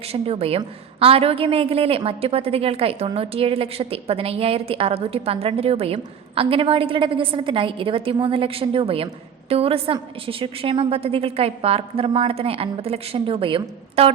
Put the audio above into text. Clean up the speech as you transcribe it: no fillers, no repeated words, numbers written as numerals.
ലക്ഷം രൂപയും ആരോഗ്യമേഖലയിലെ മറ്റു പദ്ധതികൾക്കായി 97,15,612 രൂപയും അംഗനവാടികളുടെ വികസനത്തിനായി 23 ലക്ഷം രൂപയും ടൂറിസം, ശിശുക്ഷേമം പദ്ധതികൾക്കായി പാർക്ക് നിർമ്മാണത്തിനായി 50 ലക്ഷം രൂപയും.